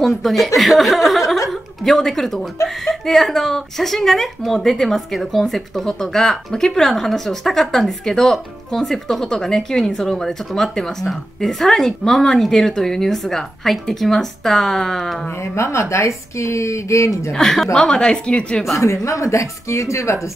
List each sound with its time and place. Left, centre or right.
0.0 s speech: centre
15.5 s speech: left
17.3 s a woman's voice: centre
18.8 s speech: left